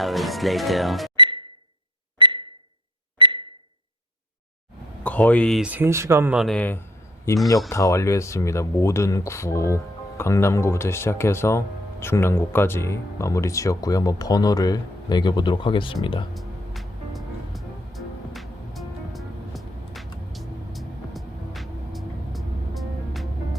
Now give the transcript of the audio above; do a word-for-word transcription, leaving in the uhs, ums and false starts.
Hours later. 거의 세 시간 만에 입력 다 완료했습니다. 모든 구, 강남구부터 시작해서 중랑구까지 마무리 지었고요. 한번 번호를 매겨보도록 하겠습니다.